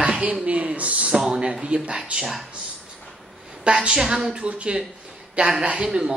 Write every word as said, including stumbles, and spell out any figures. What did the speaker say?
رحم ثانوی بچه است. بچه همونطور که در رحم.